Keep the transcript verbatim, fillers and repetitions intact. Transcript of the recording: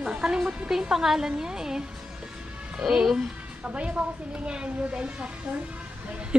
Kalimutan ko yung pangalan niya eh. Oh. Kabayo ko si Linya and yoga instructor.